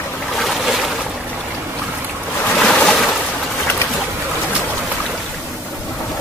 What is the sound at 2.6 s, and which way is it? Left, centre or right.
Boat, centre.